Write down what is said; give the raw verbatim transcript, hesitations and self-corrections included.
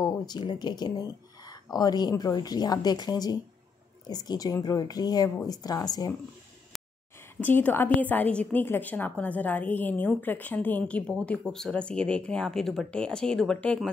जी लगे कि नहीं। और ये एम्ब्रॉयडरी आप देख लें जी, इसकी जो एम्ब्रॉयडरी है वो इस तरह से जी। तो अब ये सारी जितनी कलेक्शन आपको नज़र आ रही है ये न्यू कलेक्शन थी इनकी, बहुत ही खूबसूरत सी। ये देख रहे हैं आप ये दुपट्टे। अच्छा ये दुपट्टे एक।